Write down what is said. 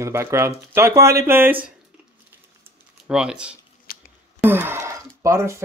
In the background. Die quietly, please. Right. Butterfinger.